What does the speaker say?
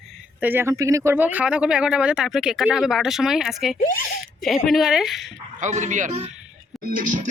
তো এই যে এখন পিকনিক করবো, খাওয়া দাওয়া করবো 11টা বাজে, তারপরে কেক কাটা হবে 12টার সময়। আজকে হ্যাপি নিউ ইয়ারের। বিয়ার।